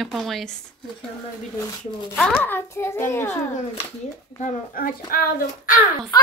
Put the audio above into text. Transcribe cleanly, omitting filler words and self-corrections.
Yapamayız. Mükemmel bir dönüşüm oldu. Aa, açılıyor. Ben de şuradan açayım. Tamam, aç, aldım. Aa!